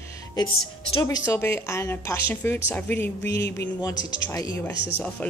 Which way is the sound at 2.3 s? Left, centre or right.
Left.